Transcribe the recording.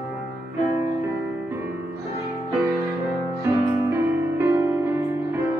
(no speech)